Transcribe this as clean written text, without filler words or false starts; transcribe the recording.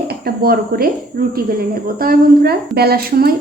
একটা বড় করে রুটি বেলে নেব। তবে বন্ধুরা, বেলার সময়